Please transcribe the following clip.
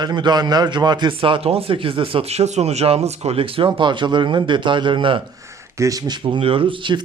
Değerli müdavimler, cumartesi saat 18'de satışa sunacağımız koleksiyon parçalarının detaylarına geçmiş bulunuyoruz. Çift